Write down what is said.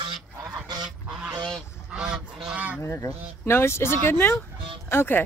No, you're good. No, is it good now? Okay.